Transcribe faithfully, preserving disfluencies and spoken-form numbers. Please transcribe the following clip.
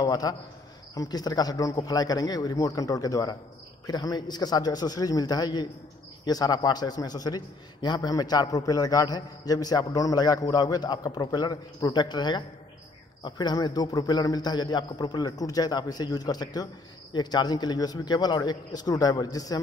हुआ था हम किस तरीका से ड्रोन को फ्लाई करेंगे रिमोट कंट्रोल के द्वारा। फिर हमें इसके साथ जो एसेसरीज मिलता है, ये ये सारा पार्ट्स है इसमें एसेसरीज। यहाँ पे हमें चार प्रोपेलर गार्ड है, जब इसे आप ड्रोन में लगा के उड़ाओगे तो आपका प्रोपेलर प्रोटेक्ट रहेगा। और फिर हमें दो प्रोपेलर मिलता है, यदि आपका प्रोपेलर टूट जाए तो आप इसे यूज कर सकते हो। एक चार्जिंग के लिए U S B cable और एक स्क्रू ड्राइवर, जिससे हम।